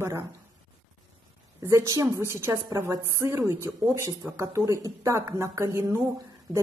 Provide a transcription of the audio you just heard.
Зачем вы сейчас провоцируете общество, которое и так накалено до